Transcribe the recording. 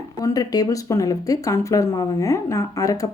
1.5 table spoon அளவுக்கு cornflour மாவுங்க. நான் அரை கப்.